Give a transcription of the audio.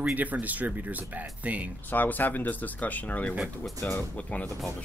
Three different distributors a bad thing? So I was having this discussion earlier with one of the publishers.